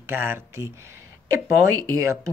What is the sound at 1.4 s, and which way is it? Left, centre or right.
Speech, right.